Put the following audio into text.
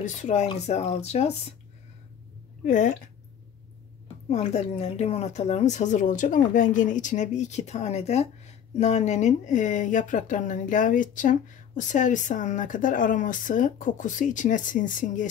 Bir sürahimize alacağız ve mandalina limonatalarımız hazır olacak ama ben gene içine bir iki tane de nanenin yapraklarından ilave edeceğim. O servis anına kadar aroması, kokusu içine sinsin.